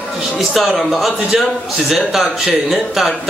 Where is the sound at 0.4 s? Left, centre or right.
Centre.